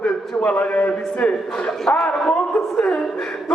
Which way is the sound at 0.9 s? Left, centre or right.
Left.